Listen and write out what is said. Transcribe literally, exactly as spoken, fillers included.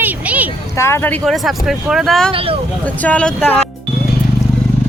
তাড়াতাড়ি করে সাবস্ক্রাইব করে দাও। তো চলো। তা।